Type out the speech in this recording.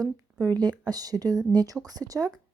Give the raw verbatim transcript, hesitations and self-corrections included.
Böyle aşırı ne çok sıcak.